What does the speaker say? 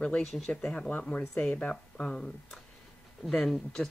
Relationship. They have a lot more to say about than just